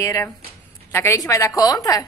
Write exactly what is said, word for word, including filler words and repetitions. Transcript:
Será que a gente vai dar conta?